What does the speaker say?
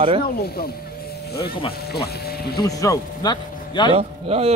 Snel lont dan. Kom maar, kom maar. We doen ze zo. Nak, jij? Ja.